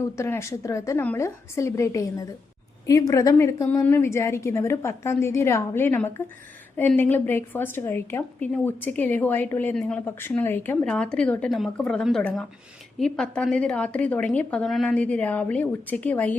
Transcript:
ഉത്തര നക്ഷത്രത്തെ നമ്മൾ സെലിബ്രേറ്റ് ചെയ്യുന്നത്. ഈ വ്രതം ഇരിക്കുന്നെന്ന് വിചാരിക്കുന്നവർ 10-ാം തീയതി രാവിലെ നമുക്ക് എന്തെങ്കിലും ബ്രേക്ക്ഫാസ്റ്റ് കഴിക്കാം. പിന്നെ ഉച്ചയ്ക്ക് ലഘുവായിട്ടുള്ള എന്തെങ്കിലും ഭക്ഷണം കഴിക്കാം. രാത്രി തൊട്ട് നമുക്ക് വ്രതം തുടങ്ങാം. ഈ 10-ാം തീയതി രാത്രി തുടങ്ങി 11-ാം തീയതി രാവിലെ, ഉച്ചയ്ക്ക്, വൈകിട്ട്.